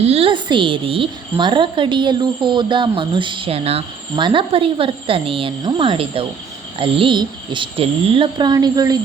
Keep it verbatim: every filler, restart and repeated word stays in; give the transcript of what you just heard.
ಎಲ್ಲ ಸೇರಿ ಮರ ಕಡಿಯಲು ಹೋದ ಮನುಷ್ಯನ ಮನಪರಿವರ್ತನೆಯನ್ನು ಮಾಡಿದವು. ಅಲ್ಲಿ ಎಷ್ಟೆಲ್ಲ ಪ್ರಾಣಿಗಳು.